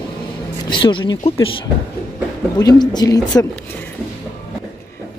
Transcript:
Все же не купишь. Будем делиться.